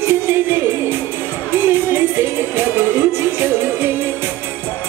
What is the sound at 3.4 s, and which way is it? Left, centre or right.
Music, right.